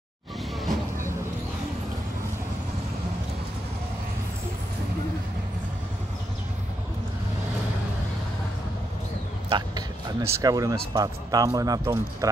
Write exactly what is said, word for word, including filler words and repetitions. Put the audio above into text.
Tak a dneska budeme spát tamhle na tom.